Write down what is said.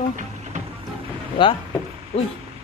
Diba? Uy.